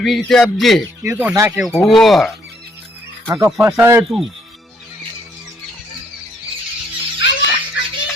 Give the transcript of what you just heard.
એવી રીતે આપજે. એ તો ના કેવું. હોવે, કાકા ફસાય તું.